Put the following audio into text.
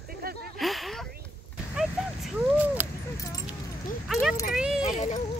Because there's three. I found two. I have three.